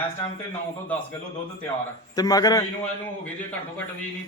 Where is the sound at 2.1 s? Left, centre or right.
Centre.